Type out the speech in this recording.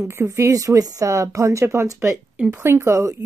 Confused with Punch-a-Punch, but in Plinko,